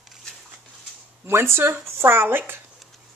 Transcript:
Winter Frolic.